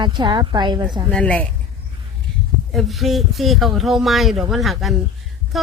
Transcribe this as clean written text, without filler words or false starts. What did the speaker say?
ช้าไปว่าซั่น นั่นแหละ FC เขาก็โทรมาอยู่ดอกมันหักกัน